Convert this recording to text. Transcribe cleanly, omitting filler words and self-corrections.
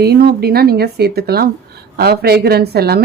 வேணும் அப்படின்னா நீங்கள் சேர்த்துக்கலாம். ஃப்ரேக்ரன்ஸ் எல்லாமே.